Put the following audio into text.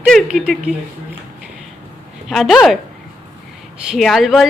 টুকি টুকি আদর। শিয়াল বলে।